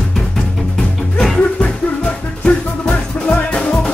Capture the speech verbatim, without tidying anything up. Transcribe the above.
If you think you like the cheese on the branch, been lying on.